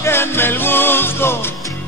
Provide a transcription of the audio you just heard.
Déjenme el gusto.